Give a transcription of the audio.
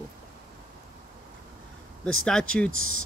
The statutes